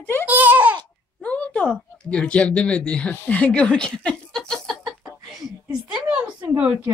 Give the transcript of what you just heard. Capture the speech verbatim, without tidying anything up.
Ne oldu? Görkem demedi ya. Görkem. İstemiyor musun Görkem?